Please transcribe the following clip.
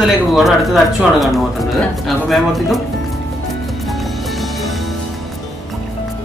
പോകണം. അടുത്തത് അച്ചുവാണ് കണ്ണു പോത്തേണ്ടത്. അപ്പൊ വേഗം പൊത്തിക്കും.